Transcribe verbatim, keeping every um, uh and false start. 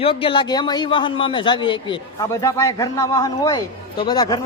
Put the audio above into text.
યોગ્ય લાગે એમાં એ વાહનમાં અમે જાવી શકીએ. આ બધા પાસે ઘરના વાહન હોય તો બધા ઘરના.